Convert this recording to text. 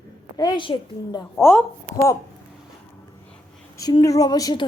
L şeklinde hop hop. Şimdi rovaşata.